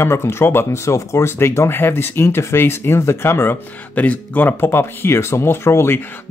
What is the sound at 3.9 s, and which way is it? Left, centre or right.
Speech, left.